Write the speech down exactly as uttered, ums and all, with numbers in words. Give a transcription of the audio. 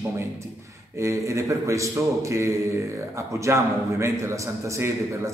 Momenti. Ed è per questo che appoggiamo ovviamente la Santa Sede per la